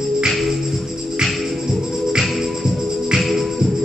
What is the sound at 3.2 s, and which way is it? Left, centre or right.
Music, centre.